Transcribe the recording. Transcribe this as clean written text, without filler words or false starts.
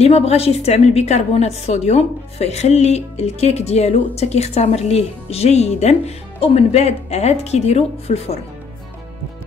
اللي ما بغاش يستعمل بيكربونات الصوديوم فيخلي الكيك ديالو حتى كيختمر ليه جيدا، ومن بعد عاد كيديرو في الفرن.